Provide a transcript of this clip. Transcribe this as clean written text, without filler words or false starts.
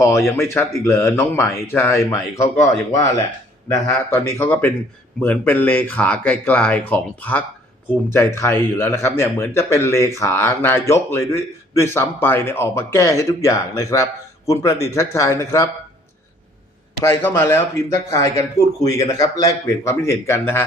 ยังไม่ชัดอีกเหรอน้องใหม่ใช่ใหม่เขาก็อย่างว่าแหละนะฮะตอนนี้เขาก็เป็นเหมือนเป็นเลขาไกลๆของพรรคภูมิใจไทยอยู่แล้วนะครับเนี่ยเหมือนจะเป็นเลขานายกเลยด้วยซ้ำไปเนี่ยออกมาแก้ให้ทุกอย่างนะครับ คุณประดิษฐ์ทักทายนะครับ ใครเข้ามาแล้วพิมพ์ทักทายกันพูดคุยกันนะครับ แลกเปลี่ยนความคิดเห็นกันนะฮะ